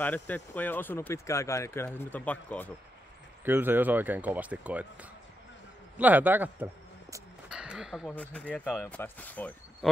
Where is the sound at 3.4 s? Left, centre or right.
Centre.